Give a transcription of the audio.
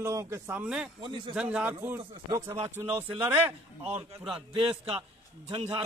लोगों के सामने झंझारपुर लोकसभा चुनाव से लड़े और पूरा देश का झंझार।